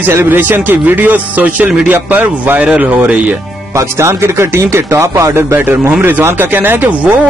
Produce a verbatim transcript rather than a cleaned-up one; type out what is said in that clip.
Celebration की video social media पर viral हो रही है। पाकिस्तान क्रिकेट टीम के top order batter Mohammad Rizwan का कहना है कि वो।